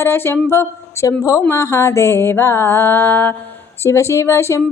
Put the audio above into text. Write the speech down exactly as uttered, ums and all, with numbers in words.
Shambho Shambho Mahadeva Shiva Shiva Shambho.